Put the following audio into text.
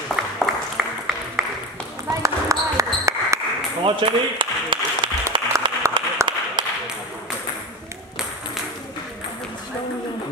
Come on, Jenny.